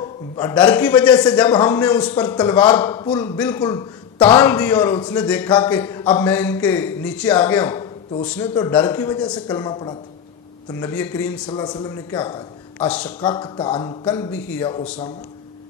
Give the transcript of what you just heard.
डर की वजह से जब हमने उस पर तलवार पुल बिल्कुल तान दी और उसने देखा कि अब मैं इनके नीचे आ गया हूँ, तो उसने तो डर की वजह से कलमा पढ़ा था। तो नबी करीम सल्लल्लाहु अलैहि वसल्लम ने क्या कहा, अशक़क़त अन क़ल्बिही या उसामा।